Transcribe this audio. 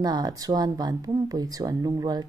Naah chuan van pumpui chu an lungrual.